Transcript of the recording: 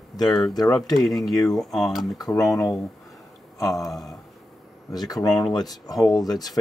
They're updating you on the coronal. There's a coronal hole that's